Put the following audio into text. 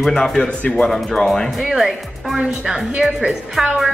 You would not be able to see what I'm drawing. Maybe like orange down here for his power.